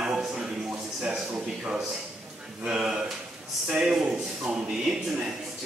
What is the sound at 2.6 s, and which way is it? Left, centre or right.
A man's voice, centre.